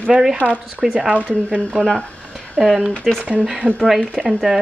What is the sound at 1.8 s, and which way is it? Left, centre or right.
Speech, left.